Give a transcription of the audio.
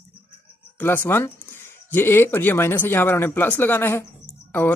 Plus 1, ये ए और ये माइनस है, यहाँ पर हमने प्लस लगाना है और।